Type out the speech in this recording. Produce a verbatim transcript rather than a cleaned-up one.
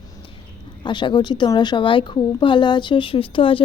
আশা করছি তোমরা সবাই খুব ভালো আছো, সুস্থ আছো।